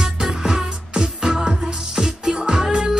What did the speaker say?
Never had before. If you all.